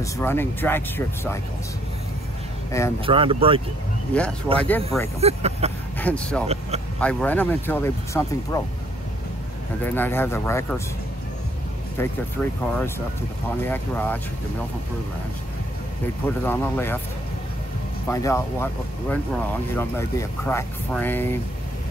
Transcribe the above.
Running drag strip cycles. And trying to break it. Yes, well, I did break them. And so I ran them until something broke. And then I'd have the wreckers take their three cars up to the Pontiac garage at the Milton Proving Grounds. They'd put it on the lift, find out what went wrong. You know, maybe a cracked frame.